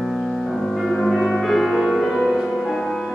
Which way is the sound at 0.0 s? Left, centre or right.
Centre.